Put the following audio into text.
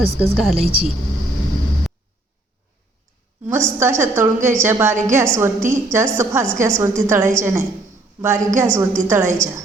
खसखस घालायची. मस्त अशा तळून घ्यायच्या बारीक गॅसवरती, जास्त फास्ट गॅसवरती तळायच्या नाही, बारीक गॅसवरती तळायच्या.